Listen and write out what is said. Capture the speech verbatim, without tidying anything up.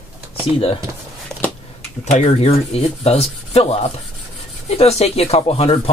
See the, the tire here, it does fill up. It does take you a couple hundred